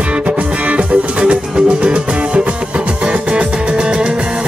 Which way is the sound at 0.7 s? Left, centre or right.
Right.